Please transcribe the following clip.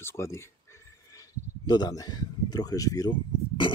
Składnik dodany. Trochę żwiru.